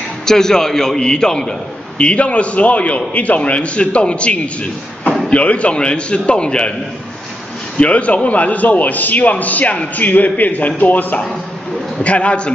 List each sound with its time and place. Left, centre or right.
0.2 s a man's voice: centre
7.7 s a man's voice: left
12.0 s a man's voice: left